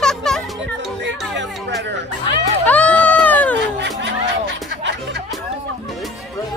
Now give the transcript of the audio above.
It's a labia spreader. Ah!